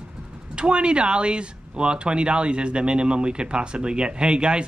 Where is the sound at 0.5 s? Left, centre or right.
Right.